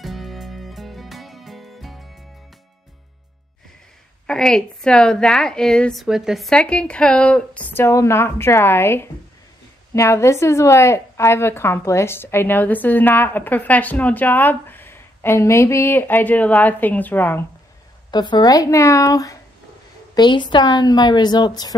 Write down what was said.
All right, so that is with the second coat still not dry. Now this is what I've accomplished. I know this is not a professional job and maybe I did a lot of things wrong, but for right now, based on my results